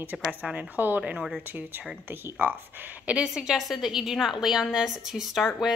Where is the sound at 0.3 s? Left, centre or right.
Centre.